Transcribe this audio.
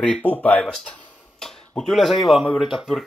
Riippuu päivästä. Mutta yleensä illalla mä yritän.